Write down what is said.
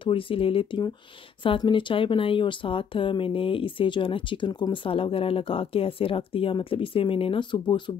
थोड़ी सी ले लेती हूँ। साथ मैंने चाय बनाई और साथ मैंने इसे जो है ना चिकन को मसाला वगैरह लगा के ऐसे रख दिया। मतलब इसे मैंने ना सुबह सुबह।